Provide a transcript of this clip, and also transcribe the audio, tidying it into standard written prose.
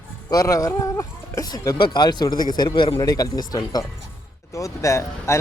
வர்ற வர்ற வர்ற. ரொம்ப கால் சுடுறதுக்கு செருப்பு வேறு முன்னாடியே கழட்டி வச்சுட்டு வந்துட்டோம். தோத்துட்டேன்.